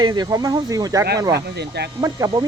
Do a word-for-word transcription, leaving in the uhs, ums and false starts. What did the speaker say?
จังซี่เขามาเฮาสิฮู้จักมันบ่ มันเสียจัก มันก็บ่มี